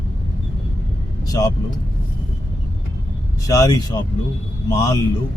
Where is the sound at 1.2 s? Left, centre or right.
Centre.